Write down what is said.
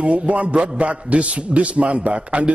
Woman brought back this man back, and